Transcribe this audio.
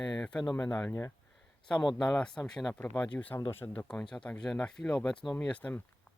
Fenomenalnie. Sam odnalazł, sam się naprowadził, sam doszedł do końca, także na chwilę obecną jestem.